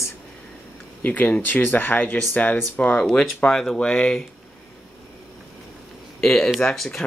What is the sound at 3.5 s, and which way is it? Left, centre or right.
Speech, centre.